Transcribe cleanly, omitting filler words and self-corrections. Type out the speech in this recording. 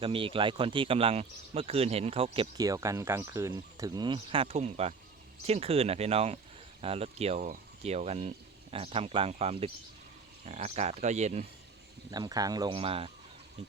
ก็มีอีกหลายคนที่กำลังเมื่อคืนเห็นเขาเก็บเกี่ยวกันกลางคืนถึง5 ทุ่มกว่าเที่ยงคืนนะพี่น้อง รถเกี่ยวเกี่ยวกัน ทำกลางความดึก อากาศก็เย็น น้ำค้างลงมา